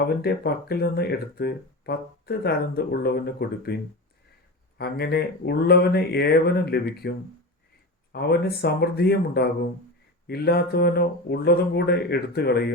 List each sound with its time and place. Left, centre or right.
0.0 s speech: left
4.8 s speech: left